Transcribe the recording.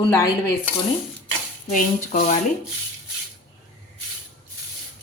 Oil వేసుకొని వేయించుకోవాలి.